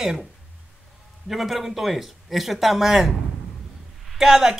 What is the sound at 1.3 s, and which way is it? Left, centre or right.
Speech, centre.